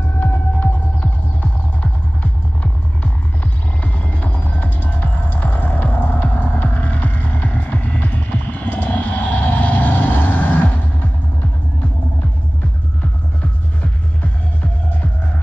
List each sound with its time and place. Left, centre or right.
0.2 s hum: left
3.8 s music: left
6.2 s throbbing: left